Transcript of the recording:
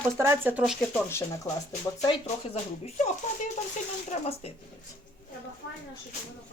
Постаратися трошки тонше накласти, бо цей трохи загрубий. Все, хватить, там сильно не треба мастити. Треба файно, щоб воно.